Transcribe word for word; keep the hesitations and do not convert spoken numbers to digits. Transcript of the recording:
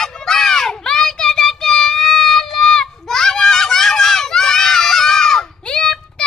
আকবার। মার্কা দেখে আলো। ঘরে ঘরে। নিয়ত।